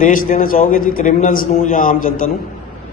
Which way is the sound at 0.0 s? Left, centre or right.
Left.